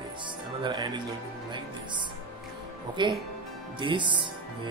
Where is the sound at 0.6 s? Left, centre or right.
Centre.